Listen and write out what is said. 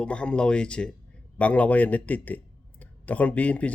বোমা হামলা হয়েছে বাংলা ভাইয়ের নেতৃত্বে, তখন বিএনপি।